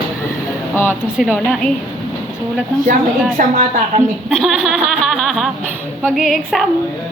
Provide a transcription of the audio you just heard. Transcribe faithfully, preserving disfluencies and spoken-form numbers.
Oh, ito si Lola eh. Sulat ng Siya, may sulat. exam ata kami. Mag-i-exam.